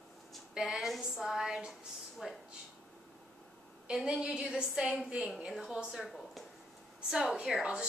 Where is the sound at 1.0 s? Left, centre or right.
Centre.